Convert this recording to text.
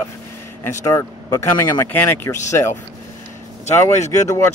And start becoming a mechanic yourself. It's always good to watch.